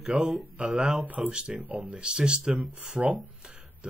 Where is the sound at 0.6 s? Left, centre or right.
Centre.